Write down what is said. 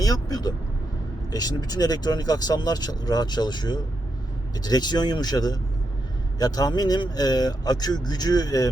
Yapmıyordu. Şimdi bütün elektronik aksamlar rahat çalışıyor. Direksiyon yumuşadı. Ya tahminim akü gücü.